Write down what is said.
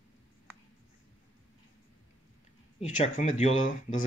И чакваме диода да